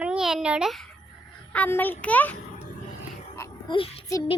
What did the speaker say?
എന്നോട് നമ്മൾക്ക് സിബി.